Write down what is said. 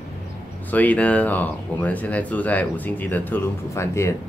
所以呢，我们现在住在5星级的特伦普饭店。